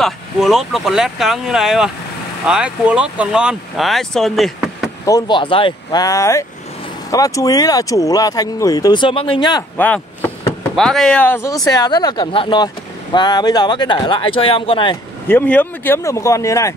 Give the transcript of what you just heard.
Cua lốp nó còn lét căng như này mà. Đấy, cua lốp còn ngon. Đấy, sơn thì tôn vỏ dày. Và đấy, các bác chú ý là chủ là Thành ủy Từ Sơn Bắc Ninh nhá. Vâng. Bác ấy giữ xe rất là cẩn thận rồi. Và bây giờ bác ấy để lại cho em con này. Hiếm hiếm mới kiếm được một con như thế này.